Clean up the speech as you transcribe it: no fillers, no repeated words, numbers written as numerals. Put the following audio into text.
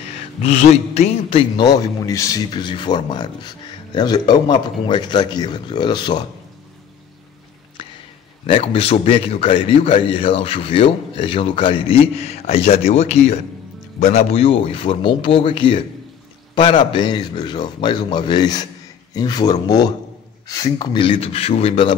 Dos 89 municípios informados. Olha o mapa como é que está aqui, olha só. Né? Começou bem aqui no Cariri, o Cariri já não choveu, região do Cariri, aí já deu aqui, ó. Banabuiú informou um pouco aqui. Parabéns, meu jovem, mais uma vez, informou 5 milímetros de chuva em Banabuiú.